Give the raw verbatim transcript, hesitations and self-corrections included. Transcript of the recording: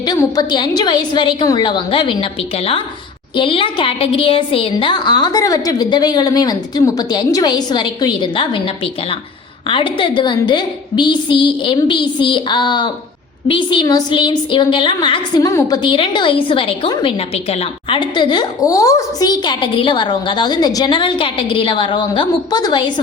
முப்பத்தி அஞ்சு வயசு வரைக்கும் உள்ளவங்க விண்ணப்பிக்கலாம். எல்லா கேட்டகரியை சேர்ந்த ஆதரவற்ற விதவைகளுமே வந்துட்டு முப்பத்தி அஞ்சு வயசு வரைக்கும் இருந்தால் விண்ணப்பிக்கலாம். அடுத்தது வந்து PC, MBC, PC Muslims இவங்க எல்லாம் மேக்ஸிமம் முப்பத்தி இரண்டு வயசு வரைக்கும் விண்ணப்பிக்கலாம். அடுத்தது ஓசி கேட்டகரியில் வரவங்க, அதாவது இந்த ஜெனரல் கேட்டகரியில் வரவங்க முப்பது வயசு.